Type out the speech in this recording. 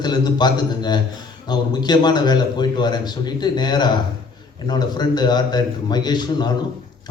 இருந்து பார்த்துக்கோங்க, நான் ஒரு முக்கியமான வேலை போயிட்டு வரேன்னு சொல்லிட்டு நேராக என்னோடய friend art director மகேஷும் நானும்.